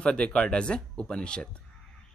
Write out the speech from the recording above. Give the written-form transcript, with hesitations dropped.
For they called as a Upanishad.